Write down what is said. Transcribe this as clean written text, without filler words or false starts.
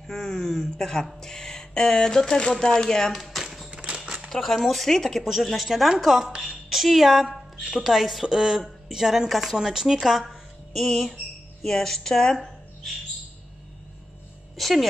Pycha. Do tego daję trochę musli, takie pożywne śniadanko, chia, tutaj ziarenka słonecznika i jeszcze siemię.